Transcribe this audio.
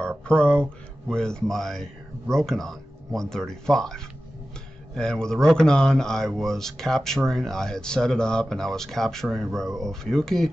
Pro with my Rokinon 135. And with the Rokinon, I was capturing, I had set it up and I was capturing Rho Ophiuchi.